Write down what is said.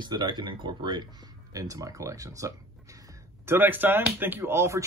That I can incorporate into my collection. So till next time, thank you all for